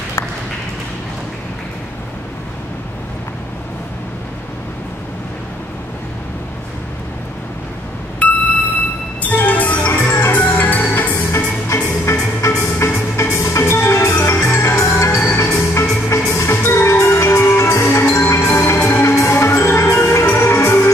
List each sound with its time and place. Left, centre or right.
8.2 s a sound: centre
9.2 s music: left
11.3 s music: left